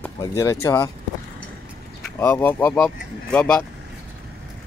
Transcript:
Magdiretso ha. Up, up, up, up. Go back.